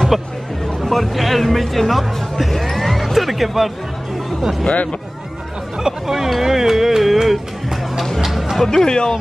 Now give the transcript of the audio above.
Bartje is een beetje nat. Turk Bart. Nee, maar... Oei, oei, oei, oei. Wat doe je allemaal?